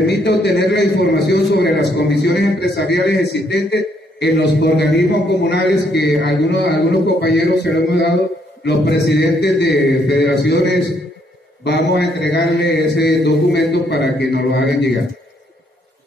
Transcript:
Permite obtener la información sobre las condiciones empresariales existentes en los organismos comunales que algunos compañeros se lo hemos dado, los presidentes de federaciones, vamos a entregarle ese documento para que nos lo hagan llegar.